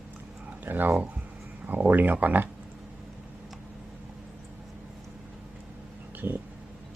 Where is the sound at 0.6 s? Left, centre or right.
Right.